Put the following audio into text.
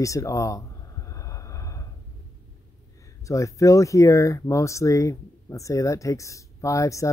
It all. So I fill here mostly. Let's say that takes 5, 7.